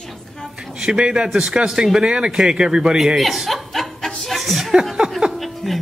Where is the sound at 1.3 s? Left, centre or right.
Centre.